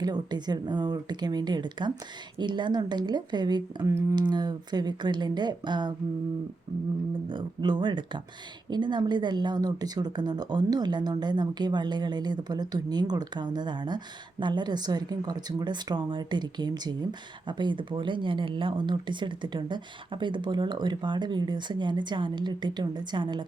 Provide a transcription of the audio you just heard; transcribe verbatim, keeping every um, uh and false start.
ഒട്ടിച്ച് ഒട്ടിക്കാൻ വേണ്ടി എടുക്കാം. ഇല്ലാന്നുണ്ടെങ്കിൽ ഫെവി ഫെവിക്രില്ലിന്റെ ഗ്ലൂ എടുക്കാം. ഇനി നമ്മളിതെല്ലാം ഒന്ന് ഒട്ടിച്ചു കൊടുക്കുന്നുണ്ട്. ഒന്നുമില്ലെന്നുണ്ടെങ്കിൽ നമുക്ക് ഈ വള്ളികളിൽ ഇതുപോലെ തുന്നിയും കൊടുക്കാവുന്നതാണ്. നല്ല രസമായിരിക്കും, കുറച്ചും കൂടെ സ്ട്രോങ് ആയിട്ടിരിക്കുകയും ചെയ്യും. അപ്പോൾ ഇതുപോലെ ഞാനെല്ലാം ഒന്ന് ഒട്ടിച്ചെടുത്തിട്ടുണ്ട്. അപ്പോൾ ഇതുപോലുള്ള ഒരുപാട് വീഡിയോസ് ഞാൻ ചാനലിൽ ഇട്ടിട്ടുണ്ട്. ചാനലൊക്കെ.